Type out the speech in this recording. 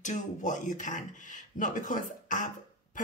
Do what you can. Not because I've